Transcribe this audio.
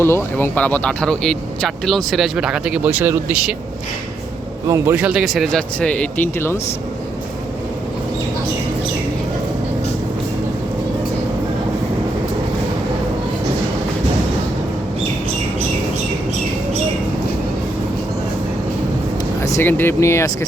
16 এবং পারাবত 18, এই চারটি লঞ্চ ছেড়ে আসবে ঢাকা থেকে বরিশালের উদ্দেশ্যে এবং বরিশাল থেকে ছেড়ে যাচ্ছে এই তিনটি launch. Second trip নিয়ে আজকে।